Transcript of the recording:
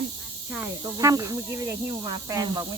ใช่ก็เมื่อกี้ว่าจะหิ้วมาแฟนบอกไม่